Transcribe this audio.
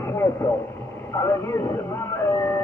Śmiecą. Ale wiesz, mam.